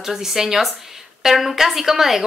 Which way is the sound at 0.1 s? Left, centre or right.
Centre.